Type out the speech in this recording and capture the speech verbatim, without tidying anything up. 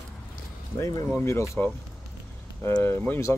Na imię mam Mirosław. E, moim